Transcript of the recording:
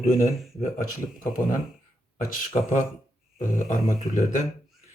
Dönen ve açılıp kapanan açış kapa armatürlerden.